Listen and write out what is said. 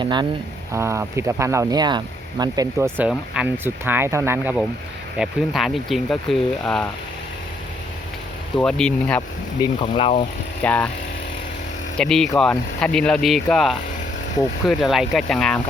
ฉะนั้น ผลิตภัณฑ์เหล่านี้มันเป็นตัวเสริมอันสุดท้ายเท่านั้นครับผมแต่พื้นฐานจริงๆก็คือ ตัวดินครับดินของเรา จะดีก่อนถ้าดินเราดีก็ปลูกพืชอะไรก็จะงาม